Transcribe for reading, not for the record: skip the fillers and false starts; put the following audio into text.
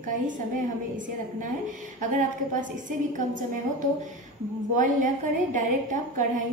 का ही समय हमें इसे रखना है। अगर आपके पास इससे भी कम समय हो तो बॉयल न करें, डायरेक्ट आप कढ़ाई।